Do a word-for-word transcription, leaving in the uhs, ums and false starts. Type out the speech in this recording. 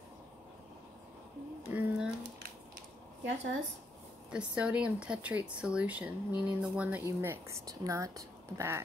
No. Yeah, it does. The sodium tetrate solution, meaning the one that you mixed, not the bag.